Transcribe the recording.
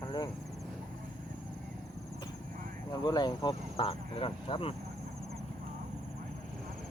คันเร่ง งานรถแรงพอปากเดี๋ยวก่อนครับ